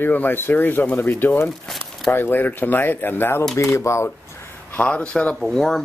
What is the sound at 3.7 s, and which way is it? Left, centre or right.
Speech, left.